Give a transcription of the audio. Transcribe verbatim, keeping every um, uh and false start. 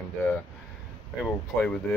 uh, maybe we'll play with this.